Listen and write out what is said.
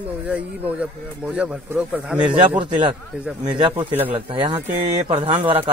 मौजा भरपूर प्रधान मिर्जापुर तिलक, मिर्जापुर तिलक लगता है। यहाँ के ये प्रधान द्वारा।